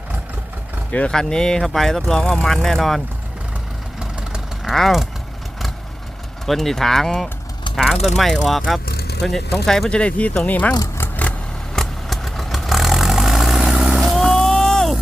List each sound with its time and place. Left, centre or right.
0.9 s speech: left
1.1 s speech: centre
4.0 s vehicle: centre
4.7 s speech: centre
6.4 s speech: centre; by 10.8 s left
11.7 s vehicle: centre
14.1 s vehicle: centre